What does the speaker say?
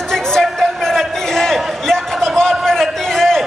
District central में रहती हैं, लियाकताबाद में रहती हैं।